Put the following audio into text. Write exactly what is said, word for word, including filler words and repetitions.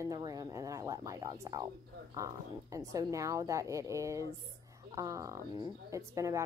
In the room, and then I let my dogs out. Um, and so now that it is, um, it's been about